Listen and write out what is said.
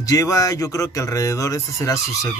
Lleva, yo creo que alrededor, este será su segundo.